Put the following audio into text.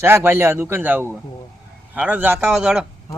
શાકભાજી લેવા દુકાન જવું. હાડો જાતા હો તો હાડો.